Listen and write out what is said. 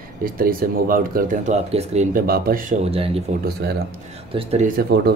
इस तरीके से मूव आउट करते हैं तो आपके स्क्रीन पे वापस शो हो जाएंगी फ़ोटोज़ वगैरह। तो इस तरीके से फ़ोटो।